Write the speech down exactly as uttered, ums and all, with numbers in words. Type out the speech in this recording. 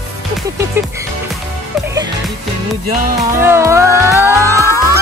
तेनू जा।